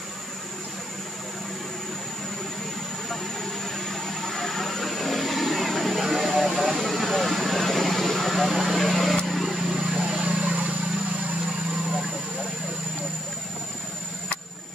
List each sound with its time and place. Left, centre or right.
3.6 s a sound: centre
6.8 s vehicle: centre
9.5 s vehicle: centre
9.9 s vehicle: right